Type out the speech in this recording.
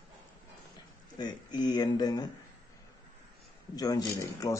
ഈ എൻഡ് അങ്ങ് ജോയിൻ ചെയ്ത് ക്ലോസ്.